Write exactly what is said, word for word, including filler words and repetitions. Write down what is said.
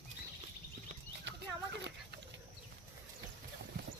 আমাকে।